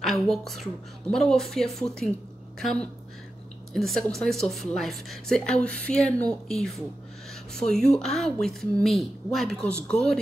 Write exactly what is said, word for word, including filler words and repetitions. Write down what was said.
I walk through, no matter what fearful thing come in the circumstances of life, say, I will fear no evil, for you are with me. Why? Because God.